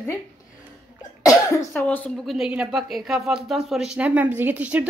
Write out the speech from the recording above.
Sağ olsun bugün de yine bak kahvaltıdan sonra şimdi hemen bize yetiştirdi.